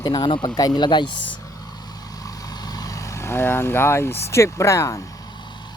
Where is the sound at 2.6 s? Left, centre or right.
Left.